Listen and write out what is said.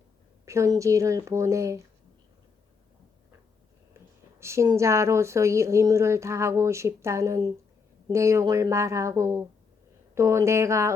편지를 보내 신자로서의 의무를 다하고 싶다는 내용을 말하고 또 내가